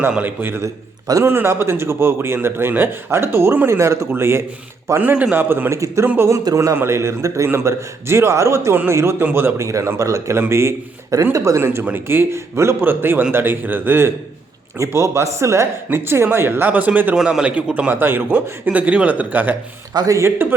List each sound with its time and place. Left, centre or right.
0.1 s a man's voice: right
5.1 s a man's voice: centre
5.4 s speech: right
5.8 s a man's voice: right
9.2 s speech: right
9.6 s a man's voice: right
11.6 s speech: right
14.8 s speech: right
17.2 s a man's voice: centre; by 19.5 s right
19.9 s speech: right
20.1 s speech: right